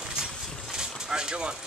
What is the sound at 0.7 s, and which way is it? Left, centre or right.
Vehicle, right.